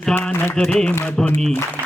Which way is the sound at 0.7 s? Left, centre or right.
Centre.